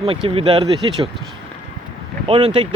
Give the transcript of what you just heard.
Gibi bir derdi hiç yoktur. Onun tek